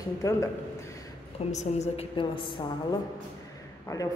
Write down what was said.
Quinto andar. Começamos aqui pela sala. Olha o